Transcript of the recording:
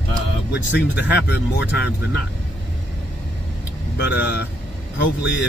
Which seems to happen more times than not. But hopefully